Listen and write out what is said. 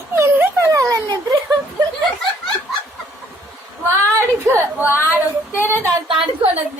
ఎందుకు అలా నిద్ర? వాడు వస్తేనే దాన్ని తాడుకోలేదు.